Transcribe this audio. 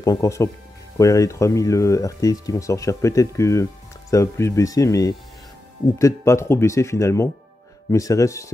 Pas encore sûr quand il y aura les 3000 RTX qui vont sortir, peut-être que ça va plus baisser, mais ou peut-être pas trop baisser finalement. Mais ça reste.